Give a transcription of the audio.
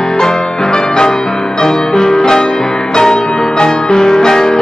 (no speech)